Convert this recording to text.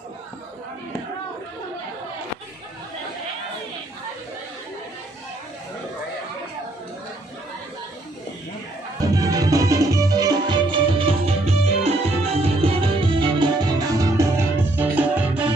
(no speech)